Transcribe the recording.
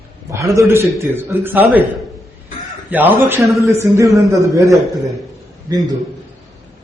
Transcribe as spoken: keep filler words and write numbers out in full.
ಬಹಳ ದೊಡ್ಡ ಶಕ್ತಿ ಅದು, ಅದಕ್ಕೆ ಸಾವೇ ಇಲ್ಲ. ಯಾವ ಕ್ಷಣದಲ್ಲಿ ಸಿಂಧುವಿನಿಂದ ಅದು ಬೇರೆ ಆಗ್ತದೆ ಬಿಂದು.